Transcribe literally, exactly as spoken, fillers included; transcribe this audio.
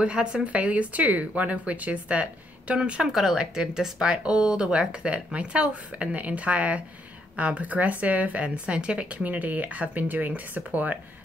We've had some failures too, one of which is that Donald Trump got elected despite all the work that myself and the entire uh, progressive and scientific community have been doing to support.